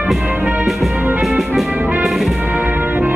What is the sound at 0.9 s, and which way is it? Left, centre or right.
Music, right.